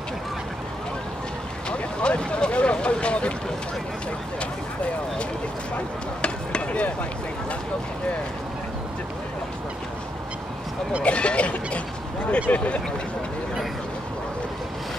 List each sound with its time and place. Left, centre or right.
1.7 s speech: left
6.2 s chop: left
11.0 s speech: left